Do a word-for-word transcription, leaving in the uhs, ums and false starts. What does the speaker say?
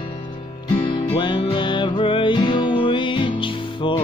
Whenever you reach for.